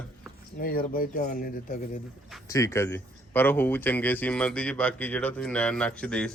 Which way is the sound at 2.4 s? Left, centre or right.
Centre.